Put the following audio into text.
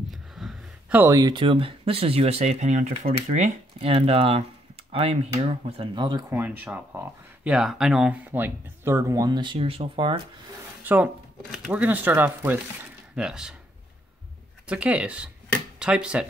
Hello YouTube, this is USA Penny Hunter 43, and I am here with another coin shop haul. Yeah, I know, like third one this year so far. So, we're going to start off with this. It's a case. Typeset.